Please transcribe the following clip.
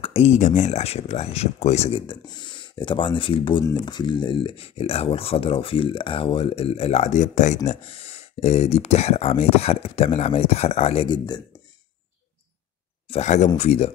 اي جميع الأعشاب، الأعشاب كويسة جدا. طبعا في البن، في القهوة الخضراء، وفي القهوة العادية بتاعتنا. دي بتحرق عملية حرق، بتعمل عملية حرق عالية جدا، فحاجة مفيدة.